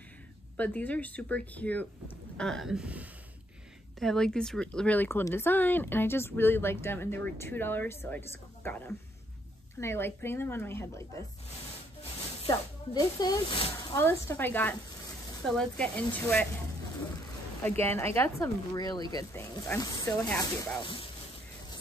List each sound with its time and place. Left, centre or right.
0.6 s a woman's voice: centre
12.4 s speech: centre
17.6 s speech: centre